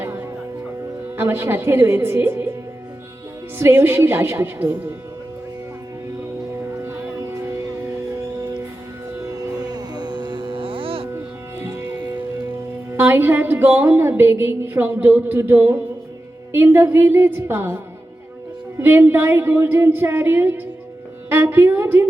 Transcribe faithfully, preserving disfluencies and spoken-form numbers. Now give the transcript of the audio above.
আমার সাথে রয়েছে Shreyasi Dasgupta. I had gone a begging from door to door in the village park when thy golden chariot appeared in.